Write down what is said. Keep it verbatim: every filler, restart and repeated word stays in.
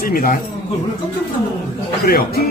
입니다. 그걸 원래 껍질부터 먹는 거야. 그래요.